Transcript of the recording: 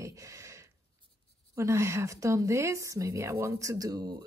When I have done this, maybe I want to do